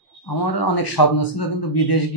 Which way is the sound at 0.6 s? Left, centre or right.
Left.